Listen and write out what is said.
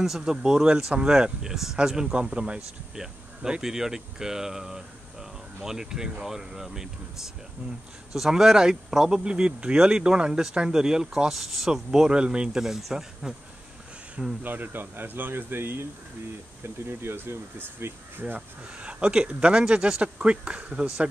Of the borewell somewhere has been compromised. Yeah. No periodic monitoring or maintenance. Yeah. So somewhere I probably we really don't understand the real costs of borewell maintenance. Huh? Not at all. As long as they yield, we continue to assume it is free. Yeah. Okay, Dhananjay, just a quick set.